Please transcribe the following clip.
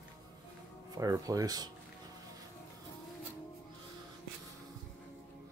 Fireplace.